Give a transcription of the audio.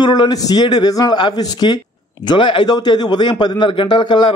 బెంగళూరులోని CID regional ఆఫీస్కి July 5వ తేదీ ఉదయం 10:30 గంటలకల్లా.